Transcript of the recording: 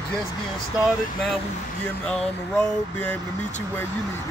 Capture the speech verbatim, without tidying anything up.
Just getting started. Now we getting on the road, be able to meet you where you need to.